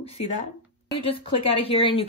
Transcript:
See that? You just click out of here and you